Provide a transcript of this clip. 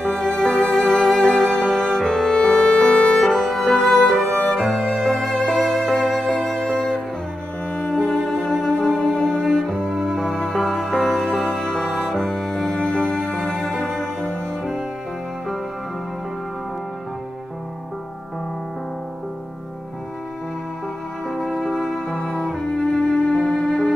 (no speech)